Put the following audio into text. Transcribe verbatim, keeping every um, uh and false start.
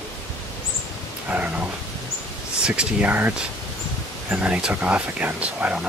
I don't know, sixty yards, and then he took off again, so I don't know.